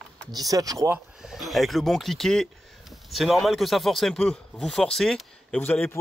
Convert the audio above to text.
17 je crois, avec le bon cliquet. C'est normal que ça force un peu. Vous forcez et vous allez pouvoir.